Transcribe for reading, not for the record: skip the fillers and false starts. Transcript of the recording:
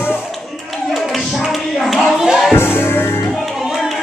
You ever shout in your house? You ever run?